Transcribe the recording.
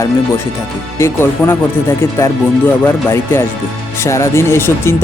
বসে থাকে। সে কল্পনা করতে থাকে তার বন্ধু আবার বাড়িতে আসবে। সারাদিন এসব চিন্তা।